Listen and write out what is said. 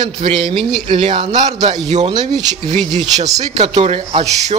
Времени Леонардо Йонович видит часы, которые отсчет.